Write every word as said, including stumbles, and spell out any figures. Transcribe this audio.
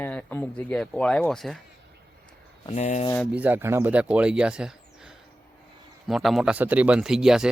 અમુક જગ્યાએ કોળ આવ્યો છે અને બીજા ઘણા બધા કોળી ગયા છે. મોટા મોટા છત્રી બંધ થઈ ગયા છે.